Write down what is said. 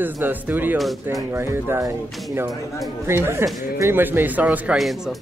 This is the studio thing right here that I, you know, pretty much made Sorrows cry in. So.